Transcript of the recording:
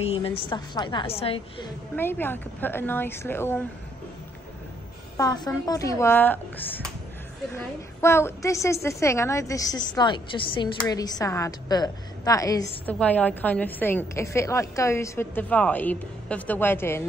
And stuff like that. Yeah, so maybe I could put a nice little Bath and Body Works. Good name. Well, this is the thing. I know this is like just seems really sad, but that is the way I kind of think. If it like goes with the vibe of the wedding.